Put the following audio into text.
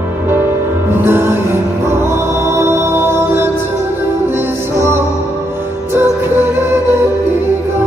나의 멍한 두 눈에서 또 흐르는.